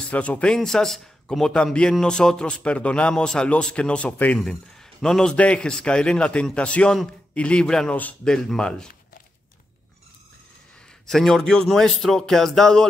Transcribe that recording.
Nuestras ofensas, como también nosotros perdonamos a los que nos ofenden. No nos dejes caer en la tentación y líbranos del mal. Señor Dios nuestro, que has dado